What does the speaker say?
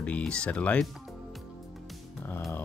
The satellite.